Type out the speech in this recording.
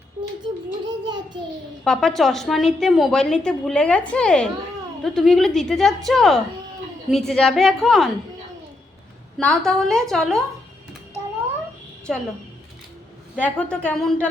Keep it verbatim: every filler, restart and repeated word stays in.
নিচে ভুলে গেছে। পাপা চশমা নিতে, মোবাইল নিতে ভুলে গেছে, তো তুমি এগুলো দিতে যাচ্ছ? নিচে যাবে এখন? নাও তাহলে চলো। চলো। চলো, দেখো তো কেমনটা।